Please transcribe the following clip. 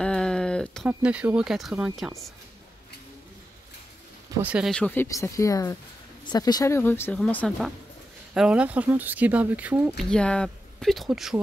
39,95 € pour se réchauffer, puis ça fait chaleureux, c'est vraiment sympa. Alors là, franchement, tout ce qui est barbecue, il n'y a plus trop de choix.